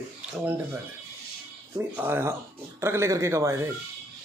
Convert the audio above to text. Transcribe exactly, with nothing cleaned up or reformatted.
दो घंटे पहले। नहीं, हाँ, ट्रक लेकर के कब आए थे?